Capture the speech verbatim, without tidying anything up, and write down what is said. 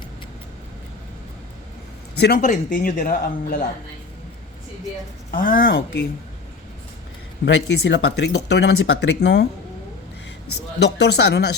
Sino ang parente nyo dira ang lalaki? Si Beer. Ah, okay. Bright kay sila Patrick. Doktor naman si Patrick, no? Doktor sa ano na?